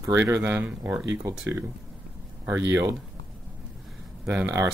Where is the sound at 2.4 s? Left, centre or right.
Right.